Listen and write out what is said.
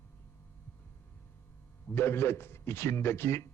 Devlet içindeki.